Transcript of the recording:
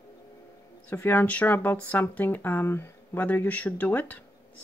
So if you're unsure about something, whether you should do it,